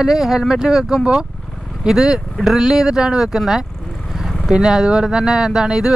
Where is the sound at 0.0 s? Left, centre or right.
Centre.